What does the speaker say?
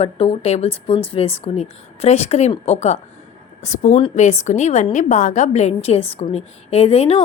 2 table spoons వేసుకుని, fresh cream ఒక spoon వేసుకుని ఇవన్నీ బాగా బ్లెండ్ చేసుకుని ఏదైనా.